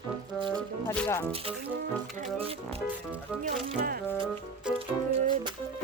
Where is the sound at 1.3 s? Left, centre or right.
Centre.